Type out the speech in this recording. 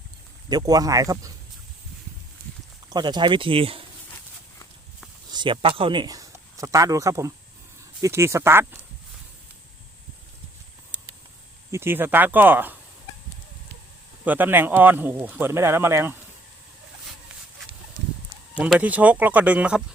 เดี๋ยวกลัวหายครับ ก็จะใช้วิธี เสียบปลั๊กเข้านี่ สตาร์ทดูครับผม วิธีสตาร์ทก็ เปิดตำแหน่ง on โอ้โหเปิดไม่ได้แล้วแมลง หมุนไปที่โช้คแล้วก็ดึงนะครับ